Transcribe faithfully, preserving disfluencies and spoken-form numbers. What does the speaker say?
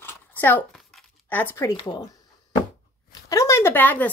So that's pretty cool. I don't mind the bag this